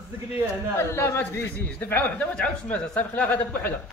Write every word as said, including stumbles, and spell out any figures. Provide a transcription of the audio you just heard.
لي هنا. لا ما تجلسيش، دفعه وحده ما تعاودش مازال، صافي خليها غادا بوحدها.